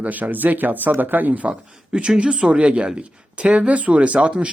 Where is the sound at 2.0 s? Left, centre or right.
Right.